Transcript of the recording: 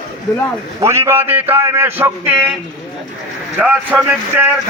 পুঁজিবাদী কায়েমের শক্তি যা শ্রমিকদের।